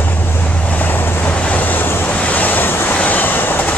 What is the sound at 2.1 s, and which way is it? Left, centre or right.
Waves, left.